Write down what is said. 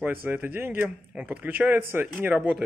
Платит за это деньги, он подключается и не работает.